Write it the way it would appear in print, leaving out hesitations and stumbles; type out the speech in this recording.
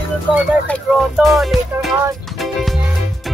We will go there sa grotto later on.